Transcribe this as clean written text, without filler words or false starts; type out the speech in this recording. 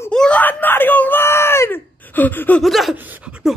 Run, Mario, run! No.